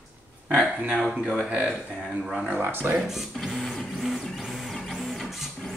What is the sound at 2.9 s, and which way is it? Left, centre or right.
Printer, centre.